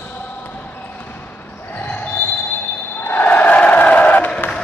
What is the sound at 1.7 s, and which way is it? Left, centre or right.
Basketball bounce, left.